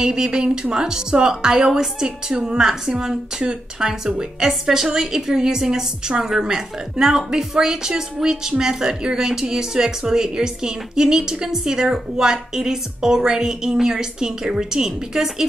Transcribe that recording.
Maybe being too much, so I always stick to maximum 2 times a week, especially if you're using a stronger method. Now, before you choose which method you're going to use to exfoliate your skin, you need to consider what it is already in your skincare routine, because if